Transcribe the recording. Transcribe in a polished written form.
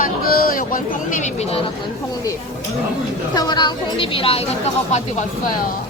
만두, 요건 송립입니다, 여러분. 송립. 새우랑 송립이랑 이것저것 가지고 왔어요.